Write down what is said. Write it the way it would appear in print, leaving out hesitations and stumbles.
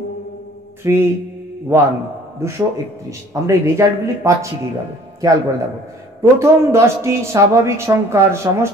3 1 231। আমরা এই রেজাল্টগুলি পাচ্ছি কীভাবে খেয়াল করে দেখো। প্রথম 10টি স্বাভাবিক সংখ্যার সমষ্টি।